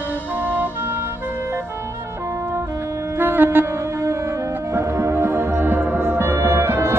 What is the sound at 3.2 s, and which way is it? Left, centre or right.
Wind instrument, right.